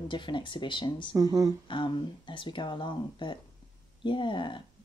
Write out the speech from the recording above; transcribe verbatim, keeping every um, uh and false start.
Different exhibitions Mm-hmm. um, as we go along. But yeah.